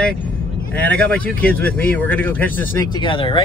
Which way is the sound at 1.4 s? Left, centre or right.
Centre.